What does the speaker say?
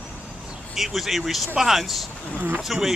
It was a response to a